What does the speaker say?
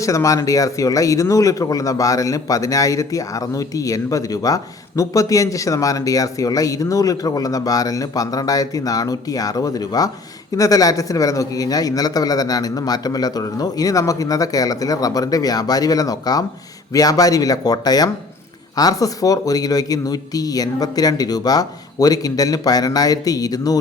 ശതമാനം DRC ഉള്ള 200 litre കൊള്ളുന്ന ബാരലിന് 10,680 രൂപ. 35% DRC ഉള്ള 200 ലിറ്റർ കൊള്ളുന്ന ബാരലിന് 12,460 രൂപ. ഇന്നത്തെ ലാറ്റക്സിന്റെ വില നോക്കിക്കഴിഞ്ഞാൽ ഇന്നലത്തെ വില തന്നെയാണ്, ഇന്ന് മാറ്റമില്ല, തുടരുന്നു. ഇനി നമുക്ക് ഇന്നത്തെ കേരളത്തിലെ റബ്ബറിന്റെ വ്യാപാരി വില നോക്കാം. വ്യാപാരി വില കോട്ടയം RSS 4 ഒരു കിലോയ്ക്ക് 182 രൂപ. ഒരു കിൻഡലിന് 18,200.